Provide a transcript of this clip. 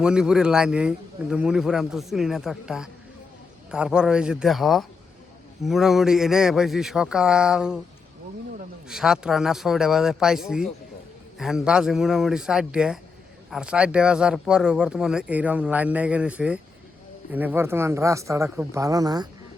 মণিপুরের লাইনে, কিন্তু মণিপুর আমি তো চিনি না তো একটা। তারপর ওই যে দেহ মোটামুটি এনে পাইছি সকাল 7টা না 6টা বাজে পাইছি। এখন বাজে মোটামুটি 4টে, আর 4টে বাজার পরেও বর্তমানে এইরকম লাইন নাই গেছে। এনে বর্তমান রাস্তাটা খুব ভালো না।